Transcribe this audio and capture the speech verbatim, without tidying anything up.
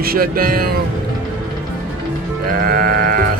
Shut down. Ah.